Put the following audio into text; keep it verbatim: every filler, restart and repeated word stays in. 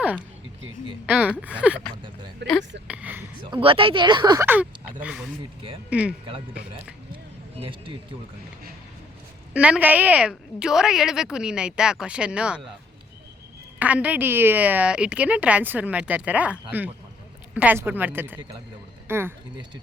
ಇಟ್ಕೆ ಇಟ್ಕೆ ಹಾಂ. ಟ್ರಾನ್ಸ್ಪೋರ್ಟ್ ಮಾಡ್ತಾ ಇರ್ತಾರೆ ಬ್ರಿಕ್ಸ್. ಗೊತ್ತಾಯ್ತು, ಹೇಳು. ಅದರಲ್ಲಿ ಒಂದು ಇಟ್ಕೆ ಹ್ಞೂ ಕೆಳಗೆ ಬಿದ್ದೋದ್ರೆ ನೆಕ್ಸ್ಟ್ ಇಟ್ಕೆ ಉಳ್ಕೊಂಡು. ನನ್ಗೆ ಜೋರಾಗಿ ಹೇಳ್ಬೇಕು ನೀನು, ಆಯ್ತಾ? ಕ್ವಶನ್ನು. ಹಂಡ್ರೆಡ್ ಇಟ್ಕೆನ ಟ್ರಾನ್ಸ್ಫರ್ ಮಾಡ್ತಾ ಇರ್ತಾರಾ? ಹ್ಞೂ. ಟ್ರಾನ್ಸ್ಪೋರ್ಟ್ ಮಾಡ್ತಾ ಇರ್ತಾರೆ. ಟ್ರಾನ್ಸ್ಪೋರ್ಟ್ ಮಾಡ್ತಾ ಇರ್ತಾರೆ. ಇಟ್ಕೆ ಕೆಳಗೆ ಬಿದ್ದೋಗ್ಬಿಡುತ್ತೆ. ಹಾಂ. ಇನ್ನು ಎಷ್ಟು.